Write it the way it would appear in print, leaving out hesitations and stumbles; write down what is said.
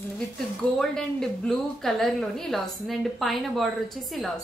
With gold and blue colour లోని ఇలా వస్తుంది. అండ్ పైన బార్డర్ వచ్చేసి ఇలా వస్తుంది.